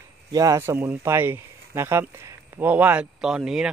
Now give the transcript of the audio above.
ยาสมุนไพรนะครับ เพราะว่าตอนนี้นะ